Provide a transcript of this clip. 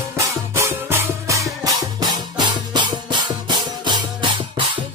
(no speech)